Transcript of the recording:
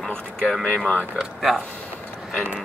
Mocht ik meemaken. Ja. En